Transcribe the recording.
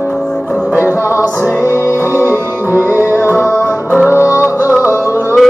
They are singing of the